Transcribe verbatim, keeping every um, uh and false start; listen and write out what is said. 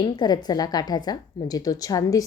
करत चला काठाचा, म्हणजे तो छान दिसतो.